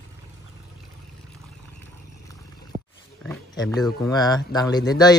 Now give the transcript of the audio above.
Đấy, em Lưu cũng đang lên đến đây.